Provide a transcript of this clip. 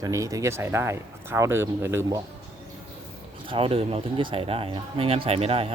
ตัวนี้ถึงจะใส่ได้พักเท้าเดิมเลยลืมบอก พักเท้าเดิมเราถึงจะใส่ได้นะไม่งั้นใส่ไม่ได้ครับ